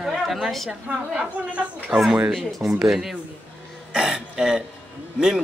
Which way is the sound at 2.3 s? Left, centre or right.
Centre.